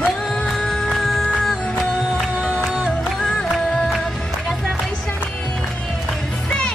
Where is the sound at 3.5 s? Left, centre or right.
Centre.